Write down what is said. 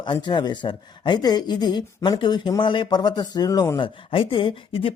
అంచనా వేశారు. అయితే ఇది మనకి హిమాలయ పర్వత శ్రేణిలో ఉన్నది. అయితే ఇది